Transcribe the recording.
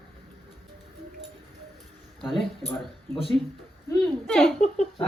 তাহলে এবার বসি।